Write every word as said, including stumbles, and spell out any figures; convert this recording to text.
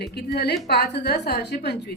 किती झाले? पाच हजार सहाशे पंचवीस.